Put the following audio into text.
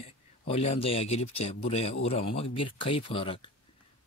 Hollanda'ya gelip de buraya uğramamak bir kayıp olarak.